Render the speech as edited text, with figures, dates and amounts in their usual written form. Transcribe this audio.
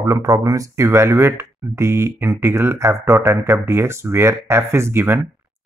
Problem is evaluate the integral f dot n cap dx, where f is given.